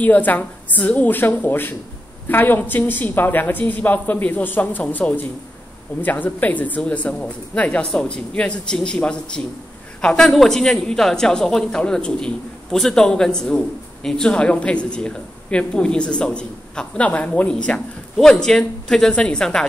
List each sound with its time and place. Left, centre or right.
0.0 s a woman's voice: left